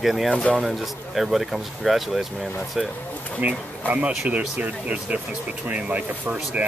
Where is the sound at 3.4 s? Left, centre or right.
Right.